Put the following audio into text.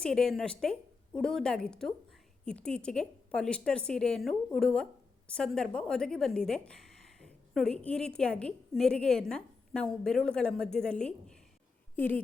ಸೀರೆಯನ್ನಷ್ಟೇ ಉಡುವುದಾಗಿತ್ತು. ಇತ್ತೀಚೆಗೆ ಪಾಲಿಸ್ಟರ್ ಸೀರೆಯನ್ನು ಉಡುವ ಸಂದರ್ಭ ಒದಗಿ ಬಂದಿದೆ. ನೋಡಿ, ಈ ರೀತಿಯಾಗಿ ನೆರಿಗೆಯನ್ನು ನಾವು ಬೆರಳುಗಳ ಮಧ್ಯದಲ್ಲಿ ಈ ರೀತಿ.